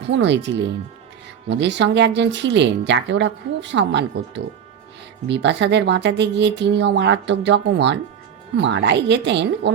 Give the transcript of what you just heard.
খুন হয়েছিলেন। ওদের সঙ্গে একজন ছিলেন যাকে ওরা খুব সম্মান করত। বিপাশাদের বাঁচাতে গিয়ে তিনিও মারাত্মক জখম হন, মারাই যেতেন। কোনো।